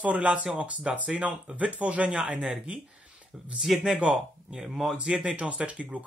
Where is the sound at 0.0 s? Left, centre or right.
Right.